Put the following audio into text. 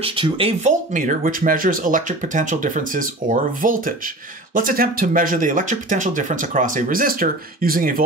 To a voltmeter, which measures electric potential differences or voltage. Let's attempt to measure the electric potential difference across a resistor using a